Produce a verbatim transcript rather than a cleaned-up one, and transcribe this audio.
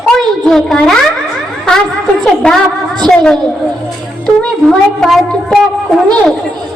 ওই যে কারা আসতেছে ডাক ছেড়ে, তুমি ভয় পাও কি এক কোণে?